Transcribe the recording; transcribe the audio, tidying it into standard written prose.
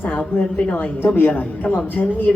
สาวเพลินไปหน่อย เจ้ามีอะไร กระหม่อมฉันมี